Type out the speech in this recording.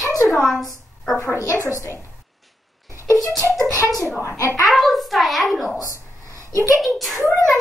Pentagons are pretty interesting. If you take the pentagon and add all its diagonals, you get a two-dimensional